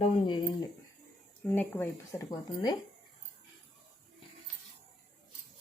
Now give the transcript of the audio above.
Down చేయండి, neck వైపు సరిపోతుంది.